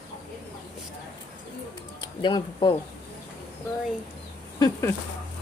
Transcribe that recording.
Deng mai pupou. Oi.